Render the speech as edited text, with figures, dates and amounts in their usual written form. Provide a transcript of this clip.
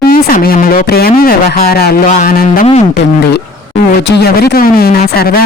ఈ సమయంలో ప్రేమ వ్యవహారాల్లో ఆనందం ఉంటుంది. రోజు ఎవరితోనైనా సరదా.